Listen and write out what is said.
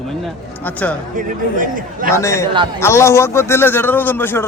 আচ্ছা, মানে আল্লাহু আকবার দিলে যেটার ওজন বেশি।